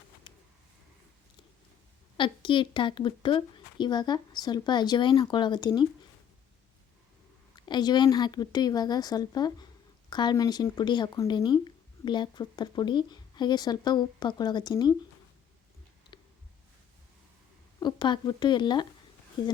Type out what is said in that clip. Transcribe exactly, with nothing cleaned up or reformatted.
ಅಕ್ಕಿ ಹಿಟ್ಟು ಹಾಕಿಬಿಟ್ಟು ಇವಾಗ ಸ್ವಲ್ಪ ಅಜವಾಯಿನ್ ಹಾಕ್ಕೊಳಕತ್ತೀನಿ. ಅಜವಾಯಿನ್ ಹಾಕಿಬಿಟ್ಟು ಇವಾಗ ಸ್ವಲ್ಪ ಕಾಳು ಮೆಣಸಿನ ಪುಡಿ ಹಾಕ್ಕೊಂಡೀನಿ, ಬ್ಲ್ಯಾಕ್ ಪೆಪ್ಪರ್ ಪುಡಿ, ಹಾಗೆ ಸ್ವಲ್ಪ ಉಪ್ಪು ಹಾಕ್ಕೊಳಕತ್ತೀನಿ. ಉಪ್ಪು ಹಾಕಿಬಿಟ್ಟು ಎಲ್ಲ. ಇದನ್ನು.